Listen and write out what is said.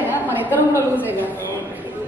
మన ఇద్దరం కూడా లూజేగా.